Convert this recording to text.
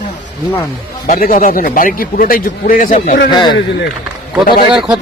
না না। বাড়ি থেকে হতাহত নেই। বাড়ি কি পুরোটাই পুড়ে গেছে আপনার? হ্যাঁ। কত টাকার ক্ষতি?